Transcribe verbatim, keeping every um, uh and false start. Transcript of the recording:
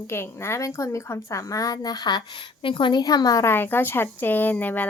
เก่งนะ เป็นคนมีความสามารถนะคะ เป็นคนที่ทำอะไรก็ชัดเจนในเวลา